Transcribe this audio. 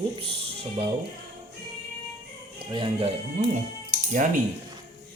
Oops, sabaw. Ayan guys. Yummy.